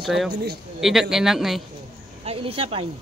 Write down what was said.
ꯏꯅꯛ ꯏꯅꯛꯉꯩ꯫ Elisa Payeng.